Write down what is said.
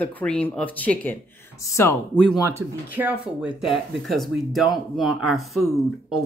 The cream of chicken. So we want to be careful with that because we don't want our food